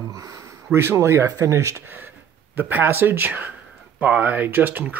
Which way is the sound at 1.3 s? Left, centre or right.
Right.